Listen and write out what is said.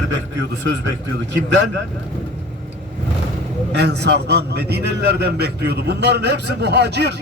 Bekliyordu, söz bekliyordu. Kimden? Ensardan, Medinelilerden bekliyordu. Bunların hepsi muhacir.